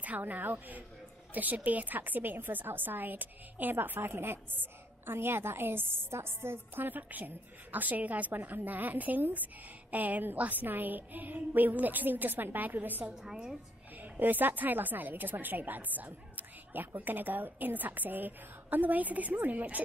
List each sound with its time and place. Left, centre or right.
0.0 s a woman's voice: right
4.0 s a woman's voice: right
6.8 s speech: right
13.1 s a woman's voice: centre
14.2 s speech: right